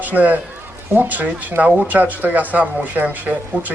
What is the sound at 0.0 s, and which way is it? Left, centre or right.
A man's voice, right.